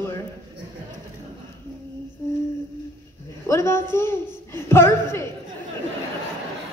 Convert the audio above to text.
What about this? Perfect.